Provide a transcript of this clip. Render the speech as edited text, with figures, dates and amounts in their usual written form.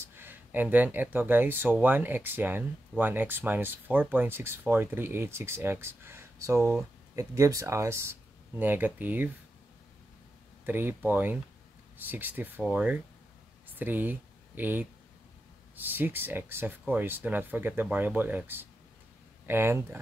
And then, ito guys, so 1x yan. 1x minus 4.64386x. So, it gives us negative 3.64386x. Of course, do not forget the variable x. And